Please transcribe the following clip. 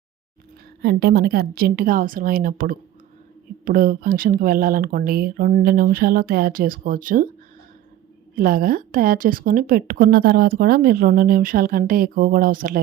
అంటే మనకి అర్జెంటుగా అవసరమైనప్పుడు, ఇప్పుడు ఫంక్షన్కి వెళ్ళాలనుకోండి, 2 నిమిషాల్లో తయారు చేసుకోవచ్చు. ఇలాగా తయారు చేసుకొని పెట్టుకున్న తర్వాత కూడా మీరు 2 నిమిషాల కంటే ఎక్కువ కూడా అవసరం లేదు.